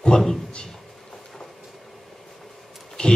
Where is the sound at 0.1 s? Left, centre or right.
Left.